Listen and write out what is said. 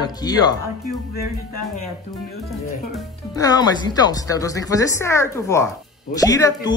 Aqui, ó. Aqui o verde tá reto, o meu tá torto. Não, mas então, você tem que fazer certo, vó. Tira tudo.